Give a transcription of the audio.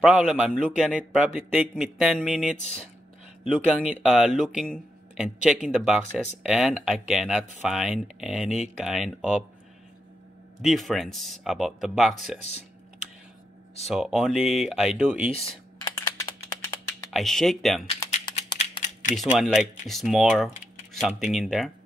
Problem, I'm looking at it, probably take me 10 minutes looking and checking the boxes, and I cannot find any kind of difference about the boxes. So only I do is I shake them. This one like is more something in there.